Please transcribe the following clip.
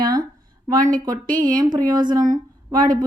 వాణ్ణి కొట్టి ఏం ప్రయోజనం? వాడి